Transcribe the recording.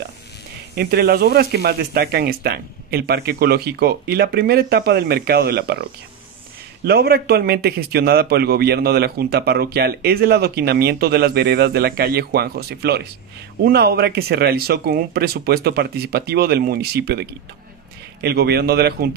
Entre las obras que más destacan están el Parque Ecológico y la primera etapa del mercado de la parroquia. La obra actualmente gestionada por el gobierno de la Junta Parroquial es el adoquinamiento de las veredas de la calle Juan José Flores, una obra que se realizó con un presupuesto participativo del municipio de Quito. El gobierno de la Junta